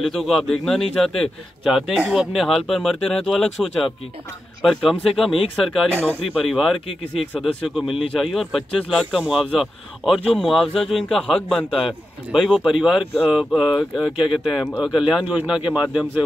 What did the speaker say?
दलितों को आप देखना नहीं चाहते, चाहते हैं कि वो अपने हाल पर मरते रहें तो अलग सोच है आपकी, पर कम से कम एक सरकारी नौकरी परिवार के किसी एक सदस्य को मिलनी चाहिए और 25 लाख का मुआवजा, और जो मुआवजा जो इनका हक बनता है भाई, वो परिवार क्या कहते हैं कल्याण योजना के माध्यम से।